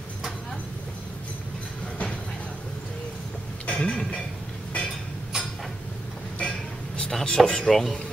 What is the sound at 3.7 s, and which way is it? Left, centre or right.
Cutlery, left.